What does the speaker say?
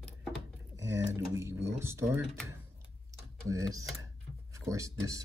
And we will start with, of course, this